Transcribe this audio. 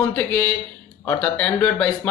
থেকে, অর্থাৎ অ্যান্ড্রয়েড বা।